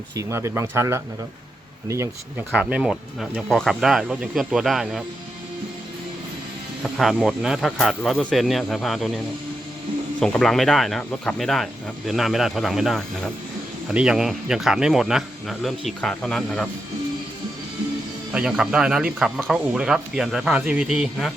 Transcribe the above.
ฉีกมาเป็นบางชั้นแล้วนะครับ อันนี้ยังขาดไม่หมดนะยังพอขับได้รถยังเคลื่อนตัวได้นะครับ ถ้าขาดหมดนะ ถ้าขาด100%เนี่ยสายพานตัวนี้นะ ส่งกำลังไม่ได้นะรถขับไม่ได้นะครับเดินหน้าไม่ได้ถอยหลังไม่ได้นะครับ อันนี้ยังขาดไม่หมดนะเริ่มฉีกขาดเท่านั้นนะครับ ถ้ายังขับได้นะรีบขับมาเข้าอู่เลยครับเปลี่ยนสายพาน CVT นะ